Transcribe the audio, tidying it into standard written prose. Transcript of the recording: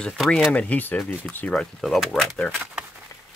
There's a 3M adhesive. You can see right through the bubble wrap there.